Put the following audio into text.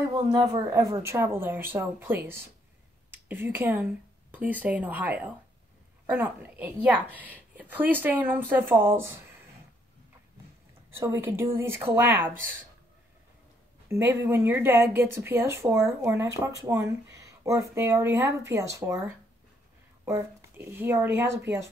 Will never, ever travel there, so please, if you can, please stay in Ohio. Or no, yeah, please stay in Olmsted Falls so we could do these collabs. Maybe when your dad gets a PS4 or an Xbox One, or if they already have a PS4, or if he already has a PS4.